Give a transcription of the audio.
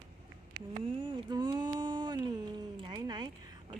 นี่ดูนี่ไหนไหน